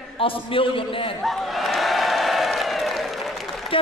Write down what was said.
Als miljonair.